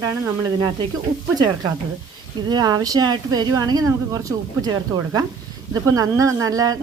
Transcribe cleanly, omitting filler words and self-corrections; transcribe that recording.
നമ്മൾ ഇതിനകത്തേക്ക് ഉപ്പ് ചേർക്കാത്തത്. ഇത് ആവശ്യമായിട്ട് വരുവാണെങ്കിൽ നമുക്ക് കുറച്ച് ഉപ്പ് ചേർത്ത് കൊടുക്കാം. ഇതിപ്പോൾ നല്ല.